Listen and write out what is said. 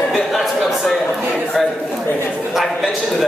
Yeah, that's what I'm saying. Right. I've mentioned to them.